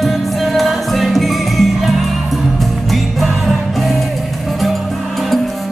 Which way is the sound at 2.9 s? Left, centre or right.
Centre.